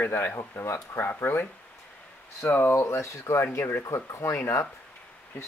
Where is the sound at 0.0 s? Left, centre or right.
Left.